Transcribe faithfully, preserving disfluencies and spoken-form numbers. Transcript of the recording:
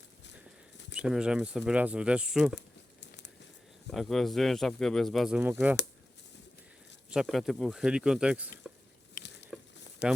Przemierzamy sobie las w deszczu. Akurat zdjąłem czapkę, bo jest bardzo mokra. Czapka typu Helicontex.